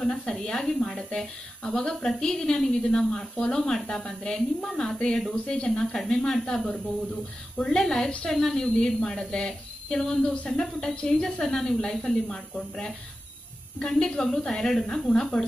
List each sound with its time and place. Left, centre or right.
0.0 s a woman's voice: centre
4.6 s a woman's voice: centre
5.3 s speech: left
5.9 s a woman's voice: centre
13.9 s a woman's voice: centre